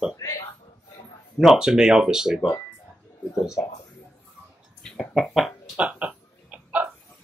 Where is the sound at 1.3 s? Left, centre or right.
Centre.